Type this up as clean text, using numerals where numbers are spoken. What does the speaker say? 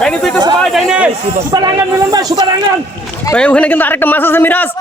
ভাই ওখানে কিন্তু আরেকটা মাছ আছে মিরাজ।